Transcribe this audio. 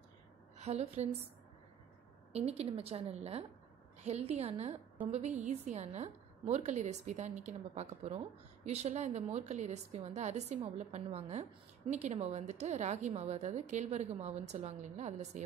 Hello friends, இன்றைக்கி நம்ம சேனலில் ஹெல்த்தியான ரொம்பவே ஈஸியான மோர்களி ரெசிபி தான் இன்றைக்கி நம்ம பார்க்க போகிறோம். யூஸ்வலாக இந்த மோர்களி ரெசிபி வந்து அரிசி மாவில் பண்ணுவாங்க. இன்றைக்கி நம்ம வந்துட்டு ராகி மாவு, அதாவது கேழ்வரகு மாவுன்னு சொல்லுவாங்க இல்லைங்களா, அதில் செய்ய